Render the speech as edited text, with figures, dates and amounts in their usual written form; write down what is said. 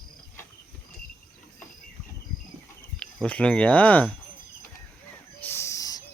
उचलून घ्या.